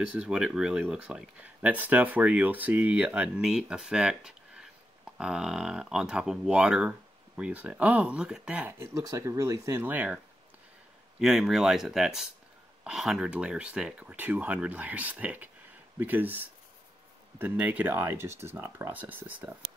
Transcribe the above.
This is what it really looks like. That stuff where you'll see a neat effect on top of water, where you say, oh, look at that. It looks like a really thin layer. You don't even realize that that's 100 layers thick or 200 layers thick, because the naked eye just does not process this stuff.